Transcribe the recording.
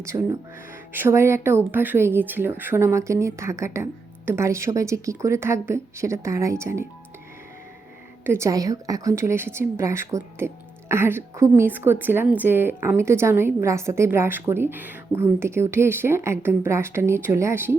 জন্য। সবারই একটা অভ্যাস হয়ে গিয়েছিল সোনামাকে নিয়ে থাকাটা। তো বাড়ির সবাই যে কী করে থাকবে সেটা তারাই জানে। তো যাই হোক, এখন চলে এসেছি ব্রাশ করতে। আর খুব মিস করছিলাম যে আমি তো জানোই রাস্তাতেই ব্রাশ করি, ঘুম থেকে উঠে এসে একদম ব্রাশটা নিয়ে চলে আসি।